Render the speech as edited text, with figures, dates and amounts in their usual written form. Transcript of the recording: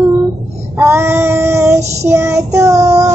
Asyato.